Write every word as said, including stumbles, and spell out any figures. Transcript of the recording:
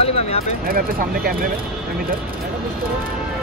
Ma'am यहाँ पे, ma'am यहाँ पे सामने कैमरे में, मैम इधर।